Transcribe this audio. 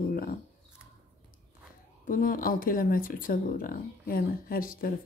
Vururam. Bunu 6 eləmək üçün 3-ə vururam. Yəni hər iki tərəfi.